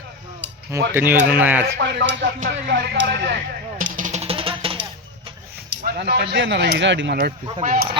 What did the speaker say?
मोठं नियोजन आहे आज. देणार आहे ही गाडी मला वाटते.